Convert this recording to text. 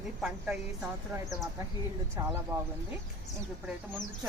పంట ఈ సంవత్సరం అయితే మాత్రం హీల్డ్ చాలా బాగుంది. ఇంక ఇప్పుడైతే ముందు.